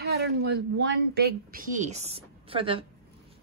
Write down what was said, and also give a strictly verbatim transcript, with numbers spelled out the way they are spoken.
Pattern was one big piece for the